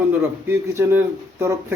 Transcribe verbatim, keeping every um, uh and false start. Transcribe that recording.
বন্ধুরা, পিউ কিচেনের তরফ থেকে।